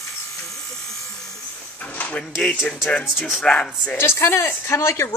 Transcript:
When Gaten turns to Francis. Just kind of like you're